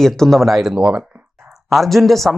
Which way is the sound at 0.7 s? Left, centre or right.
Centre.